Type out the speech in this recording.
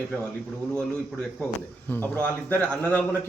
అయిపోయేవాళ్ళు. ఇప్పుడు ఉలువలు ఇప్పుడు ఎక్కువ ఉంది. అప్పుడు వాళ్ళిద్దరు అన్నదమ్ములకి.